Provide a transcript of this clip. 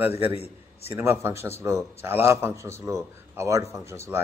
రాజు గారి సినిమా ఫంక్షన్స్లో, చాలా ఫంక్షన్స్లో, అవార్డు ఫంక్షన్స్లో.